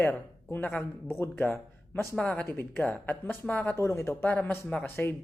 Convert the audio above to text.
Kung nakabukod ka, mas makakatipid ka at mas makakatulong ito para mas makasave.